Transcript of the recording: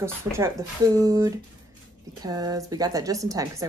Go switch out the food because we got that just in time because I